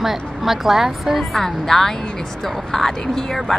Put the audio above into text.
My glasses. I'm dying. It's so hot in here, but